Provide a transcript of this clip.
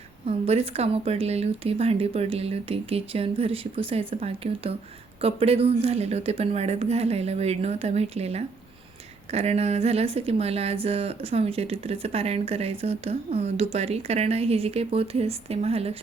बरीच कामं पडलेली होती, भांडी पडलेली होती, किचन फरशी पुसायचं बाकी होतं, कपडे धुवून झालेले होते, पण वाळत घालायला वेळ नव्हता भेटलेला. कारण झालं असं की मला आज स्वामीचरित्राचं पारायण करायचं होतं दुपारी, कारण ही जी काही पोथी असते महालक्ष्मी.